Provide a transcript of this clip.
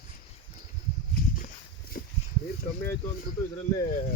ನೀರು ಕಮ್ಮಿ ಆಯಿತು ಅಂದ್ಬಿಟ್ಟು ಇದರಲ್ಲೇ.